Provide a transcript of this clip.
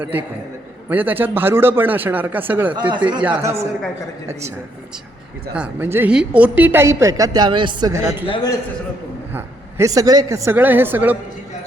टेकून, म्हणजे त्याच्यात भारुडं पण असणार का सगळं ते ते या सगळं कथा वगैरे काय करायचे ते अच्छा. इथं. हां, म्हणजे ही ओटी टाईप आहे का त्यावेळेसचं घरातलं? त्यावेळेस सगळं पूर्ण. हां, हे सगळे सगळं हे सगळं.